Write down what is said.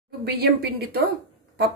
బియ్యం పిండితో పప్పు.